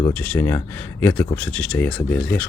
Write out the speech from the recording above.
Czyszczenia. Ja tylko przeczyszczę je sobie z wierzchu.